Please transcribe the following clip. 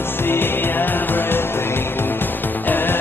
See everything.